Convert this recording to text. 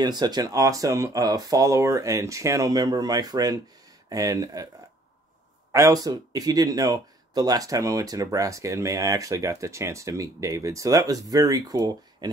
Being such an awesome follower and channel member, my friend. And I also, if you didn't know, the last time I went to Nebraska in May, I actually got the chance to meet David. So that was very cool and